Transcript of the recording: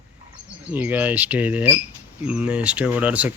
ಈಗ ಇಷ್ಟೇ ಇದೆ, ಇನ್ನು ಇಷ್ಟೇ ಓಡಾಡ್ಸೋಕ್ಕೆ.